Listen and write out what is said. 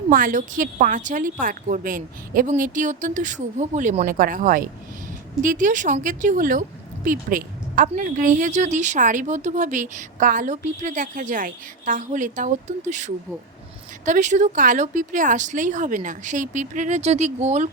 মা লক্ষ্মীর পাঁচালি পাঠ করবেন এবং এটি অত্যন্ত শুভ বলে মনে করা হয়। দ্বিতীয় সংকেতটি হলো পিঁপড়ে। আপনার গৃহে যদি সারিবদ্ধভাবে কালো পিঁপড়ে দেখা যায় তাহলে তা অত্যন্ত শুভ। তবে শুধু কালো পিঁপড়ে আসলেই হবে না, সেই পিঁপড়েরা যদি গোল